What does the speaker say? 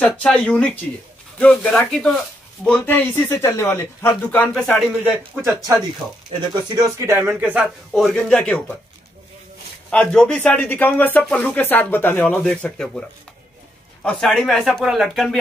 अच्छा यूनिक चाहिए, जो ग्राहकी तो बोलते हैं इसी से चलने वाले, हर दुकान पे साड़ी मिल जाए, कुछ अच्छा दिखाओ। ये देखो सिरोस्की डायमंड के साथ ऑर्गेंजा के ऊपर। आज जो भी साड़ी दिखाऊंगा सब पल्लू के साथ बताने वाला हूँ, देख सकते हो पूरा। और साड़ी में ऐसा पूरा लटकन भी।